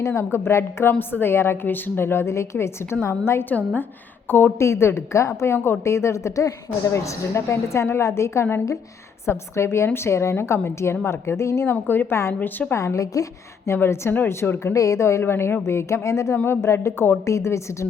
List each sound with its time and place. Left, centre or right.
0.0 s a woman's voice: left
4.3 s speech: left
4.5 s a woman's voice: left
5.5 s speech: left
5.8 s a woman's voice: left
11.7 s a woman's voice: left
12.7 s speech: left
13.7 s a woman's voice: left
14.6 s speech: left
15.2 s a woman's voice: left